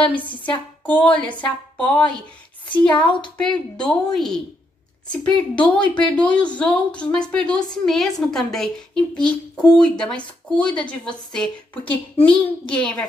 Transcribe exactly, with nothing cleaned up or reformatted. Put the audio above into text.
Ame-se, se acolha, se apoie, se auto-perdoe. Se perdoe, perdoe os outros, mas perdoe a si mesmo também. E, e cuida, mas cuida de você, porque ninguém vai